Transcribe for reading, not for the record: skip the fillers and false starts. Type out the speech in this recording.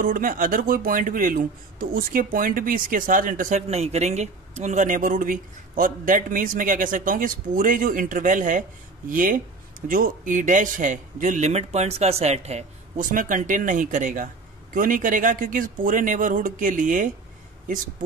में अदर कोई पॉइंट भी ले लूँ तो उसके पॉइंट भी इसके साथ इंटरसेक्ट नहीं करेंगे, उनका नेबरहुड भी। और that means मैं क्या कह सकता हूँ कि इस पूरे जो इंटरवल है, ये जो ई डैश है, जो लिमिट पॉइंट्स का सेट है, उसमें कंटेन नहीं करेगा। क्यों नहीं करेगा? क्योंकि इस पूरे नेबरहुड के लिए, इस